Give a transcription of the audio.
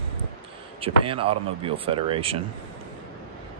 Japan Automobile Federation.